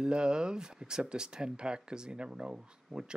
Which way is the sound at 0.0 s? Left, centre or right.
Right.